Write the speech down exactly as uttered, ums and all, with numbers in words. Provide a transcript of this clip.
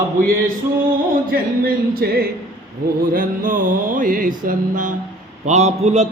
ప్రభు యేసు జన్మించే ఊరన్నో యేసన్న పాపుల.